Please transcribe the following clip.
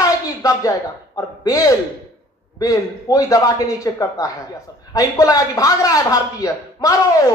है कि दब जाएगा, और बेल बेल कोई दबा के नहीं चेक करता है। इनको लगा कि भाग रहा है भारतीय, मारो।